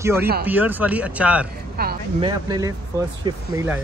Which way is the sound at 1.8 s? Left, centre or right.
Right.